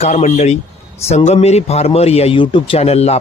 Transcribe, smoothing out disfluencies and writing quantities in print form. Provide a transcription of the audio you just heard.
नमस्कार मंडळी, संगमनेरी फार्मर या यूट्यूब चॅनलला.